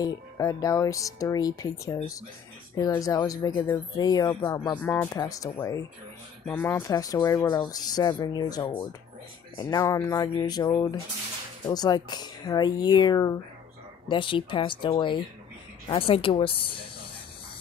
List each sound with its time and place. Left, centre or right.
0.0 s speech: centre